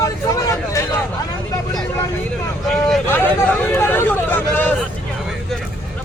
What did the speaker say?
അനന്തപുരിയുടെ youth Congress.